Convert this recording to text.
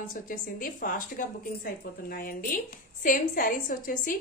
వచ్చేసింది. ఫాస్ట్ గా bookings అయిపోతున్నాయండి. Same saris వచ్చేసి.